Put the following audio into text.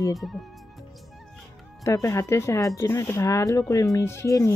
দিয়ে দেবো। তারপরে হাতের সাহায্যে না এটা ভালো করে মিশিয়ে নিয়ে।